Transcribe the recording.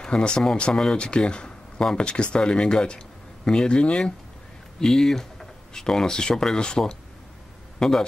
На самом самолетике лампочки стали мигать медленнее. И что у нас еще произошло? Ну да,